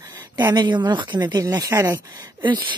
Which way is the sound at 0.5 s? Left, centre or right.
Right.